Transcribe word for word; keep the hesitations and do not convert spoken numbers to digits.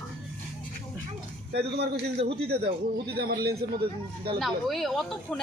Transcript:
তাই তো তোমার কইছি যে হুতিতে দাও, হুতিতে আমার লেন্সের মধ্যে না, ওই অতক্ষণ।